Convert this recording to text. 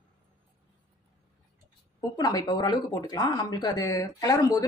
உப்பு நம்ம இப்போ ஓரளவுக்கு போட்டுக்கலாம். நம்மளுக்கு அது கிளறும் போது.